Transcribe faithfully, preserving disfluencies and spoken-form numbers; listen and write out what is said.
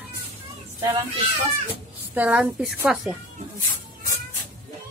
Setelan viskos. Setelan viskos ya.